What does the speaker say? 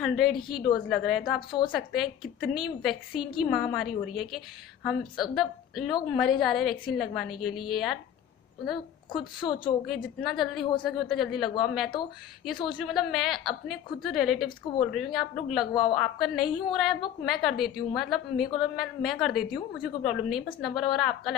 100 ही dose लग रहे हैं। तो आप सोच सकते हैं कितनी वैक्सीन की महामारी हो रही है कि हम मतलब लोग मरे जा रहे हैं वैक्सीन लगवाने के लिए। यार मतलब खुद सोचो कि जितना जल्दी हो सके उतना जल्दी लगवाओ। मैं तो ये सोच रही हूँ, मतलब मैं अपने खुद रिलेटिव्स को बोल रही हूँ कि आप लोग लगवाओ, आपका नहीं हो रहा है बुक मैं कर देती हूँ, मतलब मेरे को मैं कर देती हूँ, मुझे कोई प्रॉब्लम नहीं, बस नंबर वगैरह आपका।